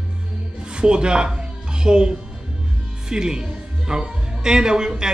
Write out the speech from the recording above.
For the whole filling. And I will add